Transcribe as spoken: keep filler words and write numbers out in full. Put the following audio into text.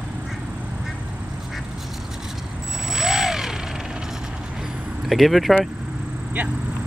I give it a try? Yeah.